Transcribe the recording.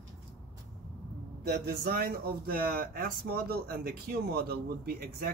The design of the S model and the Q model would be exactly.